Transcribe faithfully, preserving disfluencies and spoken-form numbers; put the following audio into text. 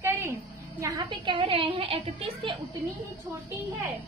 करें। यहाँ पे कह रहे हैं इकतीस से उतनी ही छोटी है।